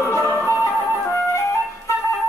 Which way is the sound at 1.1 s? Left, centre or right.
Left.